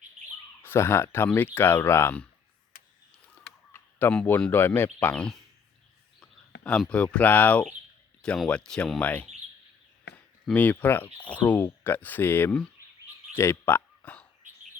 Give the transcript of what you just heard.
สหธรรมิการาม ตำบลดอยแม่ปัง อำเภอพร้าว จังหวัดเชียงใหม่ มีพระครูเกษมใจปะ